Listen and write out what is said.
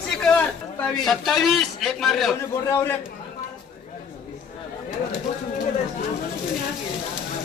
27, एक मारलं.